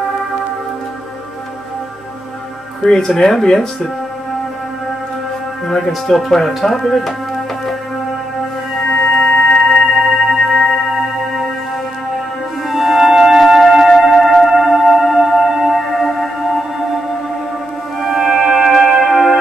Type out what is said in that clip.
Creates an ambience that then I can still play on top of it.